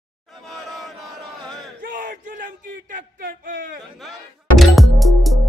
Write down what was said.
हमारा नारा है। जोर जुलम की टक्कर पर।